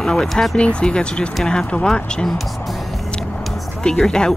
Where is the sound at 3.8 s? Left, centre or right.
Centre.